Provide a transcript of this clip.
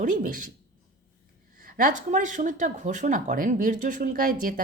বেশি। রাজকুমারী সুমিত্রা ঘোষণা করেন, বীর্য শুল্কায় যে।